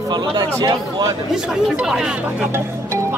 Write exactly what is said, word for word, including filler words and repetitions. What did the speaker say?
Falou da tia é foda. Isso aqui, pai, tá bom.